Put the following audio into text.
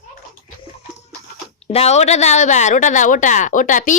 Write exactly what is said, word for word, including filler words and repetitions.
দাও, ওটা দাও এবার, ওটা দাও, ওটা ওটা।